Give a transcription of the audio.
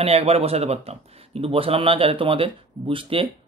একবারে বসাতে পারতাম, কিন্তু বসালাম না যাতে তোমাদের বুঝতে।